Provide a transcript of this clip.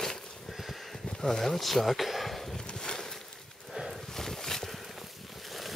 Oh, that would suck.